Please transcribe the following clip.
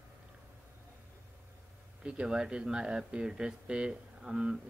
ठीक है, what is my IP address पे हम।